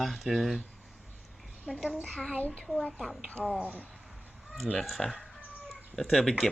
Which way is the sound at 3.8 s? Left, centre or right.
Centre.